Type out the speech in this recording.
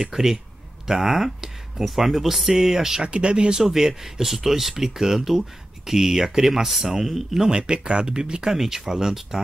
Crê, tá? Conforme você achar que deve resolver. Eu só estou explicando que a cremação não é pecado biblicamente falando, tá?